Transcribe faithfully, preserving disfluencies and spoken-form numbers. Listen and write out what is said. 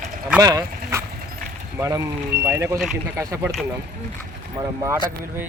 అమ్మా, మనం ఆయన కోసం ఇంత కష్టపడుతున్నాం. మన మాటకు విలువ.